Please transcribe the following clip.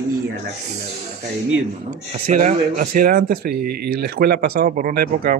El academismo, ¿no? Así era antes y la escuela ha pasado por una época.